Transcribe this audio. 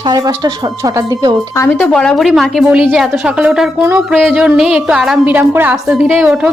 5:30 6টার দিকে ওঠে। আমি তো বরাবরই মাকে বলি যে এত সকালে ওঠার কোনো প্রয়োজন নেই, একটু আরাম বিরাম করে আস্তে ধীরেই ওঠো।